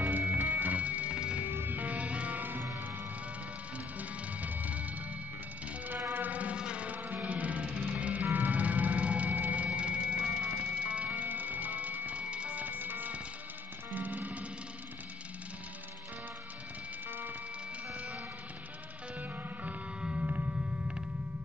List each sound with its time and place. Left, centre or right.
0.3 s music: right
1.5 s music: right
1.8 s music: right
4.3 s music: right
6.1 s music: right
6.5 s music: right
6.9 s music: right
9.7 s music: right
10.4 s music: right
12.2 s music: right
20.0 s a sound: right